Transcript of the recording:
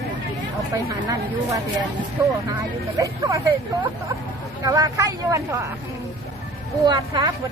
เอาไปหานั่นอยู่ว่าเดียนโทรหาอยู่ก็เลยว่าได้โทร ก็ว่าไข้อยู่วันเถอะ ปวดขาปวด